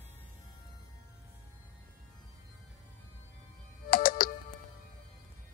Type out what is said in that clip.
(no speech)